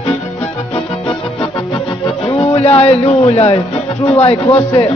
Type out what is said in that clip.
Ljuljaj, ljuljaj, čuvaj kose.